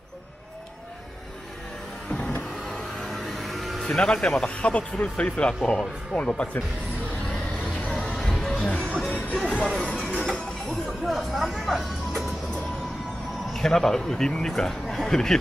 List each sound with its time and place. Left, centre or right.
2.0 s vehicle: centre
2.6 s a sound: centre
3.8 s speech: centre
7.5 s music: left
10.7 s music: centre
13.5 s a man's voice: centre